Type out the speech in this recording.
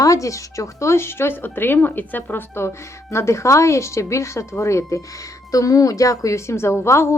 Радість, що хтось щось отримав, і це просто надихає ще більше творити. Тому дякую всім за увагу.